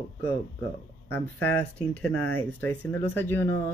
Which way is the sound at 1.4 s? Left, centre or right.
Centre.